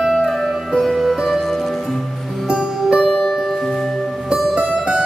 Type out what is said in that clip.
(no speech)